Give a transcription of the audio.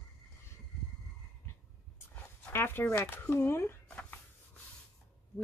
After Raccoon,